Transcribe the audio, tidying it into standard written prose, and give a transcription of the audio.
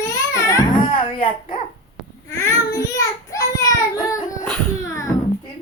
మీ అక్క.